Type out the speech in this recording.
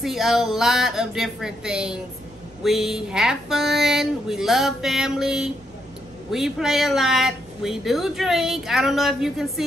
See a lot of different things. We have fun. We love family. We play a lot. We do drink. I don't know if you can see.